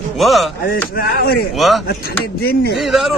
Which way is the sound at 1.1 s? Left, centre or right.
Left.